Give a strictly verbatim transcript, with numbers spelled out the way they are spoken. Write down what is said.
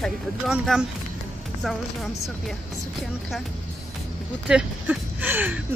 Tutaj wyglądam. Założyłam sobie sukienkę, buty.